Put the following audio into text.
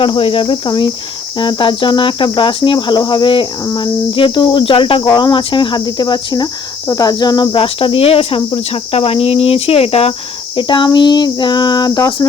হয়ে যাবে। তো আমি তার জন্য একটা ব্রাশ নিয়ে ভালোভাবে, মানে যেহেতু জলটা গরম আছে আমি হাত দিতে পারছি না, তো তার জন্য ব্রাশটা দিয়ে শ্যাম্পুর ঝাঁকটা বানিয়ে নিয়েছি। এটা আমি 10